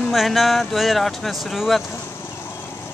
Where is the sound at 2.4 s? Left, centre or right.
Left.